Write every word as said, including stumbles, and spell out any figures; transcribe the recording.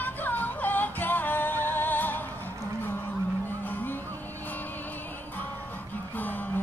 声がこの胸に聞こえ。